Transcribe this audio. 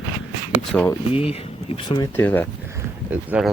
I co? I w sumie tyle. Zaraz.